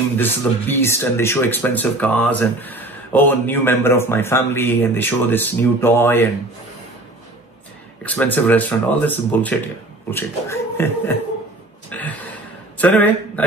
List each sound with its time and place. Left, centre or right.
0.2 s speech: centre
8.0 s speech: centre
11.9 s a sound: centre
12.7 s speech: centre